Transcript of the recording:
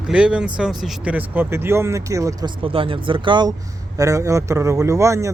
Левінсон, всі чотири склопідйомники, електроскладання дзеркал, електрорегулювання.